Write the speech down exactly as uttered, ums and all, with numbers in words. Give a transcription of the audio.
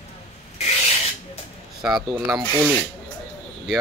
seratus enam puluh. Dia.